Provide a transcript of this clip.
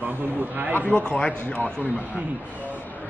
防分布太他比我口还急啊，兄弟们！